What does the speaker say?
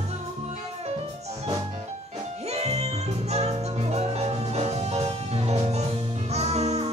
Words, in other words, I.